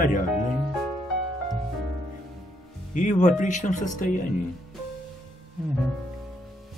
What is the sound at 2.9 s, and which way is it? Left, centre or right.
Speech, left.